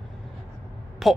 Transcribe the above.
Pop